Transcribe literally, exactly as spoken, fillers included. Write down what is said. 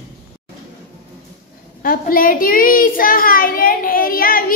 A plateau is a highland area.